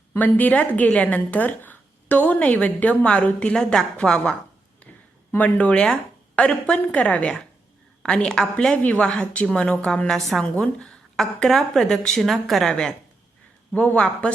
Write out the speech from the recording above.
मंदिरात गेल्यानंतर तो नैवेद्य मारुतीला दाखवावा, मंडोळ्या अर्पण कराव्या आणि आपल्या विवाहाची मनोकामना सांगून 11 प्रदक्षिणा कराव्यात व वापस.